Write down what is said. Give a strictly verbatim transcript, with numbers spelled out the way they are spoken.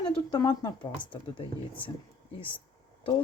У мене тут томатна паста додається. І сто.